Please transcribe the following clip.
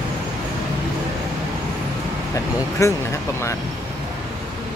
8:30นะฮะประมาณ